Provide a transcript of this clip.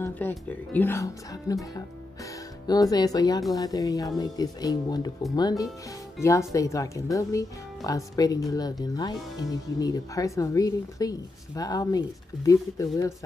Factor. You know what I'm talking about? You know what I'm saying? So y'all go out there and y'all make this a wonderful Monday. Y'all stay dark and lovely while spreading your love and light. And if you need a personal reading, please, by all means, visit the website.